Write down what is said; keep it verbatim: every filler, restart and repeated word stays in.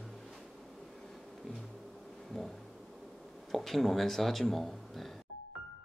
뭐 퍼킹 로맨스 하지 뭐. 네.